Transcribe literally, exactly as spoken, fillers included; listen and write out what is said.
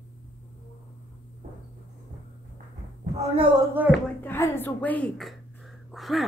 Oh no, alert, my dad is awake. Crap.